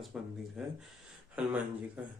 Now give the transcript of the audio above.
मंदिर है हनुमान जी का।